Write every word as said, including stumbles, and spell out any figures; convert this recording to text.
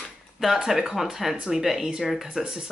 That type of content's a wee bit easier because it's just